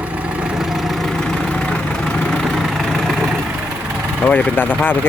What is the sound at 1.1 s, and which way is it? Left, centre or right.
Vehicle, centre.